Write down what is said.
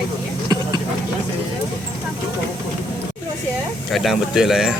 Kadang betul lah ya.